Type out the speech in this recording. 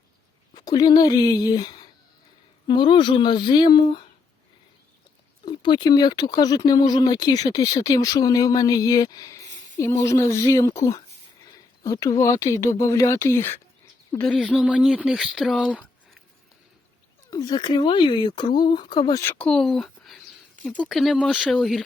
В кулінарії морожу на зиму. Потім, як то кажуть, не можу натішитися тим, що вони в мене є, і можна взимку готувати і додати їх до різноманітних страв. Закриваю ікру кабачкову. І поки нема ще огірків.